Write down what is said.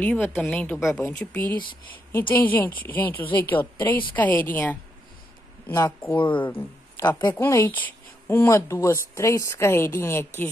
Oliva também do Barbante Pires. E tem, gente, usei aqui, ó, três carreirinhas na cor café com leite. Uma, duas, três carreirinhas aqui.